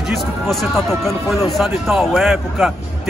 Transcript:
Disco que você tá tocando foi lançado em tal época,